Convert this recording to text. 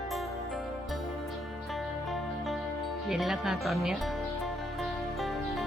เย็นแล้วค่ะตอนเนี้ย